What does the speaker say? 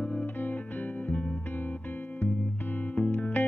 (no speech)